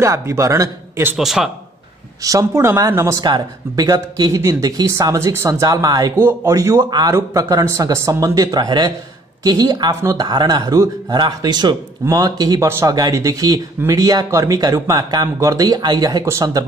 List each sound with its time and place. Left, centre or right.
0.0 s speech: right
1.1 s a man's voice: centre
2.2 s speech: right
3.2 s speech: right
6.8 s a man's voice: right
7.2 s a man's voice: right
11.1 s a man's voice: right
12.1 s a man's voice: right
13.1 s speech: right
15.3 s speech: right
15.8 s a man's voice: right